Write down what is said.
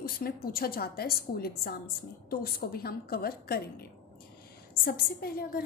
उसमें पूछा जाता है स्कूल एग्जाम्स में, तो उसको भी हम कवर करेंगे। सबसे पहले अगर